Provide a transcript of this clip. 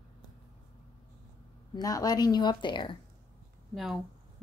I'm not letting you up there. No.